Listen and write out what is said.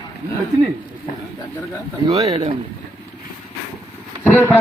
వచ్చినాయి. ఇగో ఏడే ఉంది. శ్రీ.